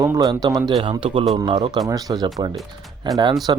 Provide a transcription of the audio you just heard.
రూమ్లో ఎంతమంది హంతకులు ఉన్నారో కమెంట్స్లో చెప్పండి. And answer.